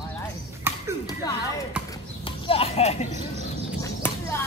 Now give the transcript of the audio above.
Đấy.